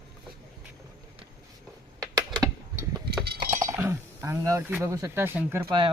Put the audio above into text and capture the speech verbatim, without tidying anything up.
अंगावरती बघू शकता शंकरपाळ्या.